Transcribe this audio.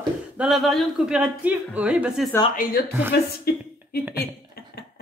Dans la variante coopérative, oui, bah c'est ça, Elliot trop facile.